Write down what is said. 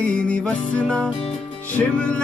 نی وسنا شملے۔